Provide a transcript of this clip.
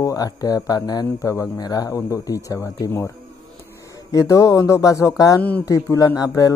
Ada panen bawang merah untuk di Jawa Timur. Itu untuk pasokan di bulan April.